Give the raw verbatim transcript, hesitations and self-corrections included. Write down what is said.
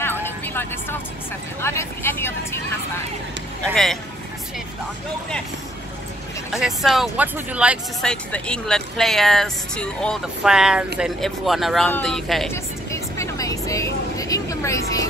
Out and it'll be like they're starting seven. I don't think any other team has that. Okay. And cheer for the underdogs. Okay, so what would you like to say to the England players, to all the fans and everyone around the U K? Just, it's been amazing. The England Roses.